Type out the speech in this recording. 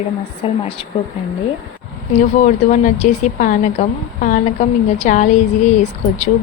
అస్సలు మర్చిపోకండి. ఇంకా ఫోర్త్ వన్ వచ్చేసి పానకం. పానకం ఇంకా చాలా ఈజీగా చేసుకోవచ్చు.